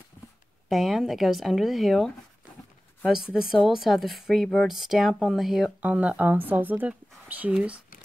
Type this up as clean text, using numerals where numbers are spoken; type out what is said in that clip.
Band that goes under the heel. Most of the soles have the Freebird stamp on the heel, on the soles of the shoes.